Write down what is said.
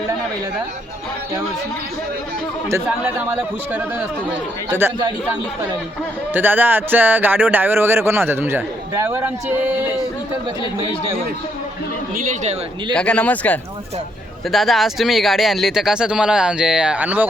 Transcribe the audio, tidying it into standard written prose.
पडला नाही बैलाचा यावर्षी आणि चांगलाच आम्हाला खुश करतच असतो बैल. पण गाडी चांगलीच पळाली. तर दादा, आजचा गाडीवर ड्रायव्हर वगैरे कोण होता तुमच्या? ड्रायव्हर आमचे इथंच बसले, महेश ड्रायव्हर, निलेश ड्रायव्हर, निलेश. काका नमस्कार. नमस्कार. तर दादा, आज तुम्ही ही गाडी आणली तर कसा तुम्हाला म्हणजे अनुभव?